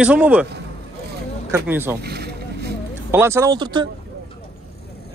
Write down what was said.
So'mmi bu? 40 ming so'm. Balanchadan o'tiribdi.